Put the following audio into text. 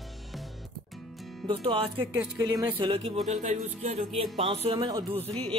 दोस्तों आज के टेस्ट के लिए मैं सेलो की बोतल का यूज़ किया, जो कि एक 500 ml और दूसरी